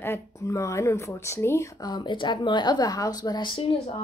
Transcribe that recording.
At mine, unfortunately. It's at my other house, but as soon as